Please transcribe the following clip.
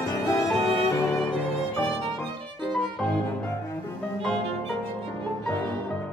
(no speech)